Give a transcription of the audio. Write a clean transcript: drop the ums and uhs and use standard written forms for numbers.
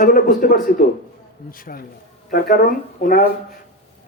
কথাগুলো বুঝতে পারছি তো? ইনশাআল্লাহ। তার কারণ ওনার।